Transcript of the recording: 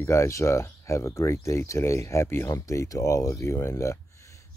You guys have a great day today. Happy hump day to all of you, and